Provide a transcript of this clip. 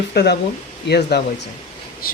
Shift दाबून yes दाबायचं आहे.